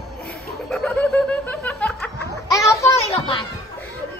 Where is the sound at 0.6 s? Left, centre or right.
Centre.